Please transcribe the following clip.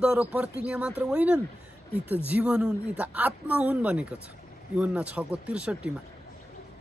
र प्रतिज्ञा मात्र होइनन्, यी त जीवन हुन्, यी त आत्मा हुन् भनेको छ यूहन्ना 6:63।